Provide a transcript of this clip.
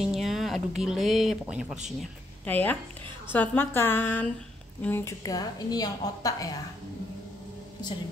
Aduh gile pokoknya porsinya. Udah ya. Selamat makan. Ini juga, ini yang otak ya. Bisa.